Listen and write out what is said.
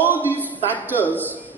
All these factors.